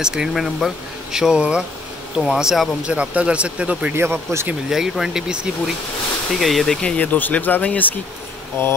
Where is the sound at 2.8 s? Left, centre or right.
Centre.